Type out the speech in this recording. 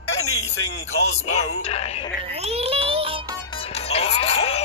Anything, Cosmo. Really? Of course.